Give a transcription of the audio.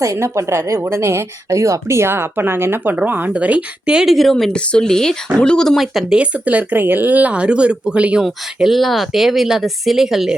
என்ன பண்ணுறாரு உடனே, ஐயோ அப்படியா, அப்போ நாங்கள் என்ன பண்ணுறோம், ஆண்டவரை தேடுகிறோம் என்று சொல்லி முழுவதுமாய் தன் தேசத்தில் இருக்கிற எல்லா அருவருப்புகளையும் எல்லா தேவையில்லாத சிலைகள்.